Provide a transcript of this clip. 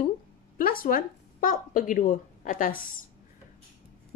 Plus 1, pop pergi 2 atas.